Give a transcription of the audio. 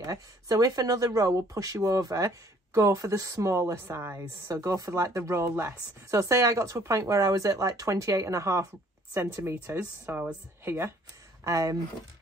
So if another row will push you over, go for the smaller size. So go for like the row less. So say I got to a point where I was at like 28.5 centimeters. So I was here.